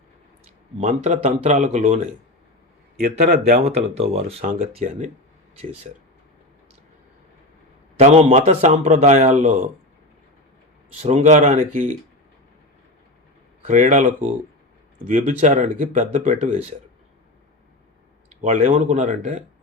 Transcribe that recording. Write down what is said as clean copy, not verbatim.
మంత్రతంత్రాలకు లోనై ఇతర దేవతలతో వారు సాంగత్యాన్ని చేశారు. తమ మత సాంప్రదాయాల్లో శృంగారానికి, క్రీడలకు, వ్యభిచారానికి పెద్దపీట వేశారు. వాళ్ళు ఏమనుకున్నారంటే,